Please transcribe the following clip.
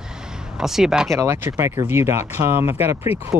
I'll see you back at electricbikereview.com. I've got a pretty cool